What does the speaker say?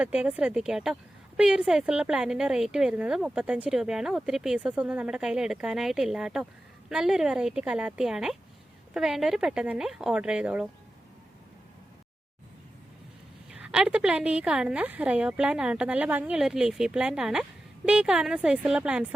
പ്രത്യേകം ശ്രദ്ധിക്കുക കേട്ടോ. അപ്പോൾ ഈ ഒരു സൈസുള്ള പ്ലാന്റിന്റെ റേറ്റ് വരുന്നത് 35 രൂപയാണ്. ഒത്തിരി പീസസ് ഒന്നും നമ്മുടെ കയ്യിൽ എടുക്കാനായിട്ടില്ല കേട്ടോ. നല്ലൊരു വെറൈറ്റി കലാത്തിയാണേ. അപ്പോൾ വേണ്ടവർ പെട്ടെന്ന് തന്നെ ഓർഡർ ചെയ്തോളൂ. അടുത്ത പ്ലാന്റ് ഈ കാണുന്ന റയോ പ്ലാന്റ് ആണ് കേട്ടോ. നല്ല ഭംഗിയുള്ളൊരു ലീഫി പ്ലാന്റ് ആണ്. ഇത് ഈ കാണുന്ന സൈസുള്ള പ്ലാന്റ്സ്.